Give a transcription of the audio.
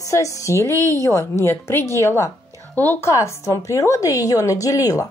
Силе ее нет предела. Лукавством природа ее наделила.